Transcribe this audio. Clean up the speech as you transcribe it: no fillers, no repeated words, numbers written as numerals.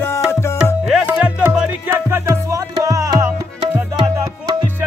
راته. سیل د بری کې که د سوات وا، د دادا کور دې.